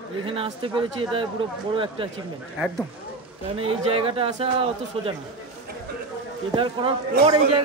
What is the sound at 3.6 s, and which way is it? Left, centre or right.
Speech, right.